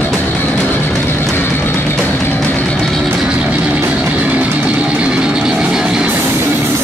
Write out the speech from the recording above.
(no speech)